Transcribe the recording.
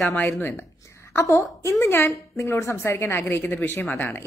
ആയിരുന്നു എന്ന്. അപ്പോ ഇന്ന് ഞാൻ നിങ്ങളോട് സംസാരിക്കാൻ ആഗ്രഹിക്കുന്ന ഒരു വിഷയം അതാണ്.